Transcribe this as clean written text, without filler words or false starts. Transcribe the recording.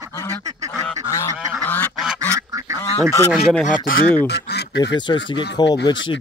One thing I'm gonna have to do if it starts to get cold, which it